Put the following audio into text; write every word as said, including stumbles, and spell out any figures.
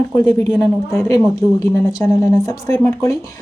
ಮಾಡ್ಕೊಳ್ಳದೆ ವಿಡಿಯೋನ ನೋಡ್ತಾ ಇದ್ದರೆ ಮೊದಲು ಹೋಗಿ ನನ್ನ ಚಾನಲನ್ನು ಸಬ್ಸ್ಕ್ರೈಬ್ ಮಾಡ್ಕೊಳ್ಳಿ.